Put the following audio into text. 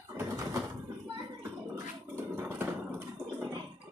(no speech)